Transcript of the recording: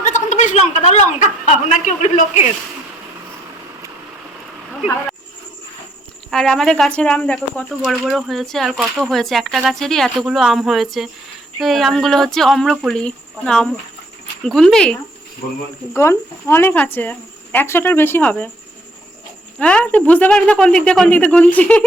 তখন তো বলিস লঙ্কা দাও লঙ্কা দাও, নাকি ওগুলো লোকের। আর আমাদের গাছের আম দেখো কত বড় বড় হয়েছে আর কত হয়েছে, একটা গাছেরই এতগুলো আম হয়েছে। তো এই আমগুলো হচ্ছে আম্রপলি আম। গুনবি? গুন, অনেক আছে, 100টার বেশি হবে। হ্যাঁ, তুই বুঝতে পারবি না কোন দিক দিয়ে কোন দিক দিয়ে গুনছি।